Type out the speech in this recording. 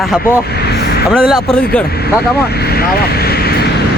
അപ്പോൾ നമ്മളതിൽ അപ്പുറത്ത് നിൽക്കുകയാണ്. വാ, come on.